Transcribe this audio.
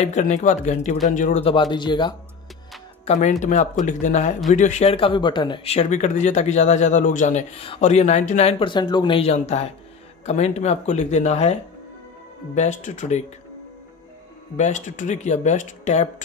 करने के बाद घंटी बटन जरूर दबा दीजिएगा। कमेंट में आपको लिख देना है, वीडियो शेयर का भी बटन है, शेयर भी कर दीजिए ताकि ज़्यादा से ज़्यादा लोग जाने, और ये 99% लोग नहीं जानता है। कमेंट में आपको लिख देना है बेस्ट ट्रिक या बेस्ट टैप।